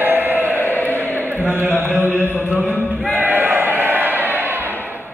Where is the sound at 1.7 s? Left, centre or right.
Right.